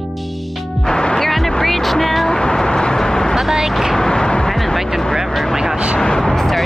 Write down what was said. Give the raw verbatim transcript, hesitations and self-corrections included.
We're on a bridge now. My bike. I haven't biked in forever. Oh my gosh. Started.